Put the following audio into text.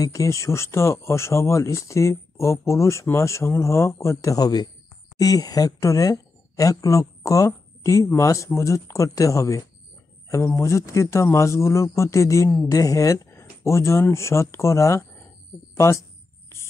থেকে সুস্থ ও সবল স্ত্রী ও পুরুষ মাছ সংগ্রহ করতে হবে। প্রতি হেক্টরে 1 লক্ষটি মাছ মজুত করতে হবে এবং মজুতকৃত মাছগুলোর প্রতিদিন দেহের ওজন শতকরা 5।